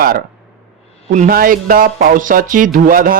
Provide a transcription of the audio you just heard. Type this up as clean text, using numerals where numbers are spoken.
पुन्हा एकदा पावसाची धुवाधार.